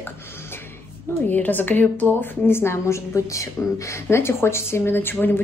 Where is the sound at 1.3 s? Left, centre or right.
Left.